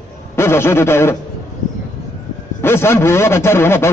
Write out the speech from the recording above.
Ndozvazvototaura. VeZambia vakatarirwa.